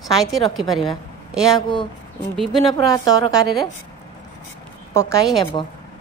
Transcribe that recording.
ସାଇତି ରଖିପାରିବା। ଏହାକୁ ବିଭିନ୍ନ ପ୍ରକାର ତରକାରୀରେ ପକାଇ ହେବ।